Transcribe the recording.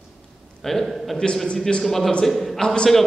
होइन? अनि त्यसपछि त्यसको मतलब चाहिँ आफूसँग।